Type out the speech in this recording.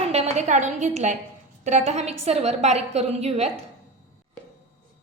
भांड्यामध्ये काढून घेतलाय. तर आता हा मिक्सरवर बारीक करून घेऊयात.